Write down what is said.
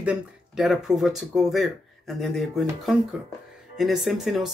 Them that approval to go there, and then they're going to conquer. And the same thing also.